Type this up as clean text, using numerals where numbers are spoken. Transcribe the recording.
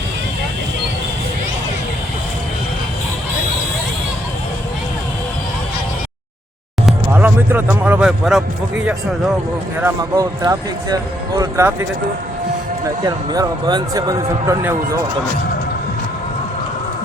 હાલો મિત્રો, તમારો ભાઈ પરબ પૂગી જશો. જો, બહુ મેળામાં બહુ ટ્રાફિક છે, બહુ ટ્રાફિક હતું અને અત્યારે મેળો બંધ છે બધું સગડોળ ને એવું. જોવો તમે.